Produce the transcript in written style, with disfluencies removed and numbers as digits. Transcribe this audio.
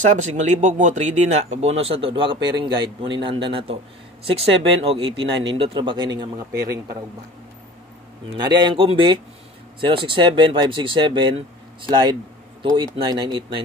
Sa basig malibog mo 3D na pabonus na to, duha ka pairing guide mo ni naanda na to 67 og 89. Nindot ra ba kay ni nga mga pairing para ugma. Nadi ay ang kombi 067 567 slide 289 989.